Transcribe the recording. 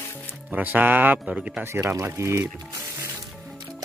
Meresap, baru kita siram lagi.